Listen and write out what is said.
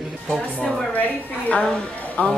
Justin, we're ready for you.